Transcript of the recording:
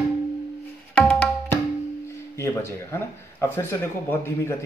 ये बजेगा, है ना। अब फिर से देखो बहुत धीमी गति।